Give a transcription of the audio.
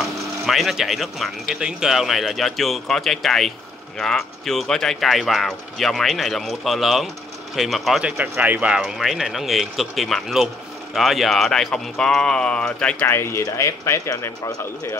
Máy nó chạy rất mạnh, cái tiếng kêu này là do chưa có trái cây. Đó, chưa có trái cây vào, do máy này là motor lớn, khi mà có trái cây vào máy này nó nghiền cực kỳ mạnh luôn. Đó, giờ ở đây không có trái cây gì để ép test cho anh em coi thử thì.